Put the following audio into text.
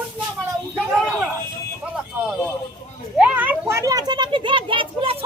আর পড়ে আছে নাকি দেখ, গ্যাসগুলো।